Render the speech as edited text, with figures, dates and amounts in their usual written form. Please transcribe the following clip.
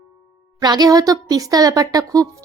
প্রাগে হয়তো পিস্তা ব্যাপারটা খুব